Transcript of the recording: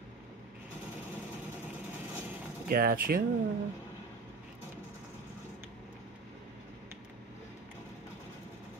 Gotcha.